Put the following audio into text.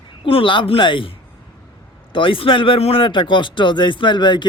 কোনো লাভ নাই। তো ইসমাইল ভাইয়ের মনের একটা কষ্ট যে ইসমাইল ভাইকে।